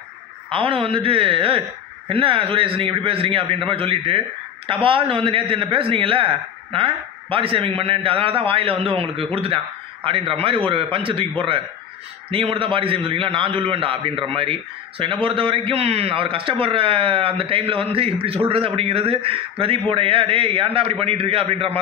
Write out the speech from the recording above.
அவனும் வந்துட்டு "ஏய், என்ன சுரேஷ் நீங்கள் இப்படி பேசுகிறீங்க" அப்படின்ற மாதிரி சொல்லிட்டு டபால்னு வந்து நேற்று என்ன பேசுனீங்கல்ல, பாடி ஷேமிங் பண்ணேன்ட்டு, அதனால தான் வாயில் வந்து உங்களுக்கு கொடுத்துட்டேன் அப்படின்ற மாதிரி ஒரு பஞ்சை தூக்கி போடுறாரு. நீங்கள் மட்டும் தான் பாடி ஷேமிங் சொல்லுவீங்களா, நான் சொல்லுவேன்டா அப்படின்ற மாதிரி. ஸோ என்னை பொறுத்த வரைக்கும் அவர் கஷ்டப்படுற அந்த டைமில் வந்து இப்படி சொல்கிறது அப்படிங்கிறது பிரதீப்போடைய டேய் ஏன்டா அப்படி பண்ணிகிட்டு இருக்க அப்படின்ற மாதிரி.